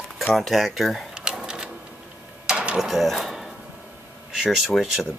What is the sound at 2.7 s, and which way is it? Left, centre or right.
Speech, centre.